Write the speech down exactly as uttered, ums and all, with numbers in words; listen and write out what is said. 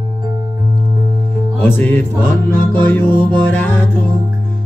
Azért vannak a jó barátok,